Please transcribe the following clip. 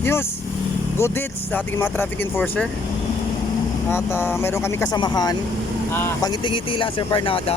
News. Good deeds sa ating mga traffic enforcer. At mayroon kami kasamahan. Pangiti-ngiti lang, Sir Parnada.